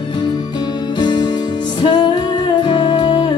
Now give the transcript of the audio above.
사랑.